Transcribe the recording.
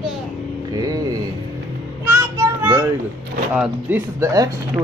Okay. Very good. This is the extra.